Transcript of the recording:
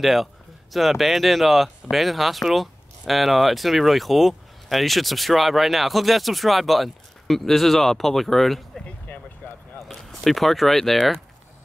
It's an abandoned hospital, and it's gonna be really cool. And you should subscribe right now. Click that subscribe button. This is a public road. We parked right there.